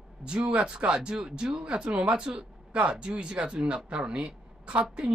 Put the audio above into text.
10月か、10月の末が11月になったのに、勝手に。